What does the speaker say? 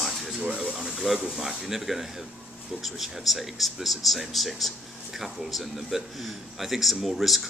Market or on a global market, you're never going to have books which have, say, explicit same-sex couples in them. But I think some more risk.